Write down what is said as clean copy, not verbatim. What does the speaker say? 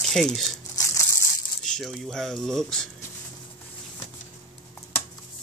Case. Show you how it looks.